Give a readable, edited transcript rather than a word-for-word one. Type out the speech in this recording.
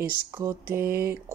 Escote.